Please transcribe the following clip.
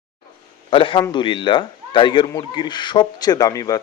আলহামদুলিল্লাহ, টাইগার মুরগির সবচেয়ে দামি।